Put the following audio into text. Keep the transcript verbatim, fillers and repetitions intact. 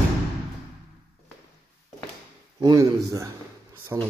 O'ng elimizda.